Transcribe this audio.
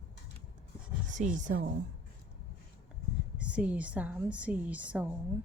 42 43 42